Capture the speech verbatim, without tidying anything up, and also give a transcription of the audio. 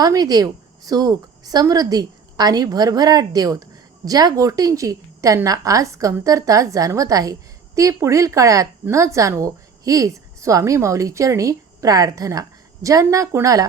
स्वामी देव सुख, समृद्धी आणि भरभराट देवत. ज्या गोष्टींची त्यांना आज कमतरता जाणवत आहे ती पुढील काळात न जाणवो, हीच स्वामी माऊली चरणी प्रार्थना. ज्यांना कुणाला.